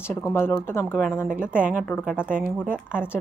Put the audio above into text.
അരച്ചെടുക്കുമ്പോൾ അതിലോട്ട് നമുക്ക് വേണമെന്നുണ്ടെങ്കിൽ തേങ്ങ ഇട്ട് കൊടുക്കാം കേട്ടോ. തേങ്ങയും കൂടി.